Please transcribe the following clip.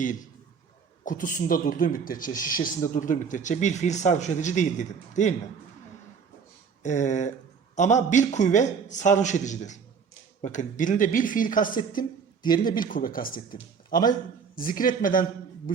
Kutusunda durduğu müddetçe, şişesinde durduğu müddetçe bil fiil sarhoş edici değil dedim. Değil mi? Ama bil kuvve sarhoş edicidir. Bakın birinde bil fiil kastettim, diğerinde bil kuvve kastettim. Ama zikretmeden bu